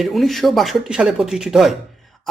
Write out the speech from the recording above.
1962 সালে প্রতিষ্ঠিত হয়।